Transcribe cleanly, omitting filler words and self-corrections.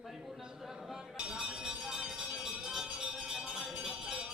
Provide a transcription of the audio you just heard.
పరిపూర్ణ.